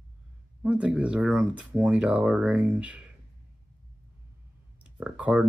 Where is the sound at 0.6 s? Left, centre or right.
Centre.